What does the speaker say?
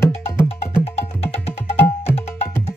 (no speech)